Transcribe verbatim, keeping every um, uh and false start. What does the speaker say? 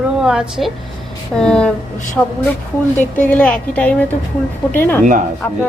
আছে। আহ, সবগুলো ফুল দেখতে গেলে একই টাইমে তো ফুল ফোটে না। না। আপনার।